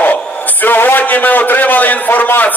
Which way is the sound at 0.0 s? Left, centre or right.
Left.